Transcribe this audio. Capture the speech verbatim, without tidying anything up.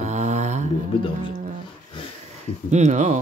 Byłoby dobrze. No.